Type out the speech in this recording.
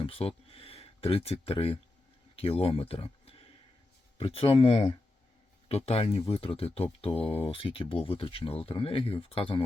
733 кілометра. При цьому тотальні витрати, тобто скільки було витрачено електроенергії, вказано.